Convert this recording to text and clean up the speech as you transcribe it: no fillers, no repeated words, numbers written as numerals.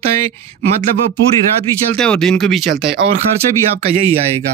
है, मतलब पूरी रात भी चलता है और दिन को भी चलता है और ख़र्चा भी आपका यही आएगा।